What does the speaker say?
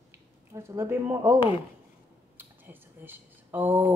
There's a little bit more. Oh, tastes delicious. Oh.